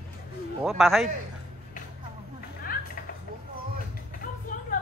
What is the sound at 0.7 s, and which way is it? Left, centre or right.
Speech, centre.